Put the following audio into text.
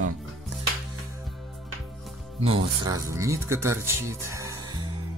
Ну вот сразу нитка торчит.